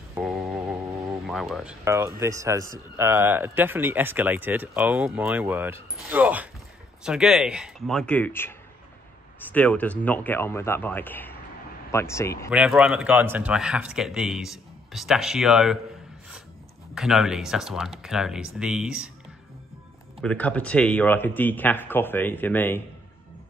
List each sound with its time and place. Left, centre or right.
0.1 s a sound: centre
1.2 s a man's voice: centre
12.4 s a man's voice: centre
16.9 s a man's voice: centre
20.2 s a man's voice: centre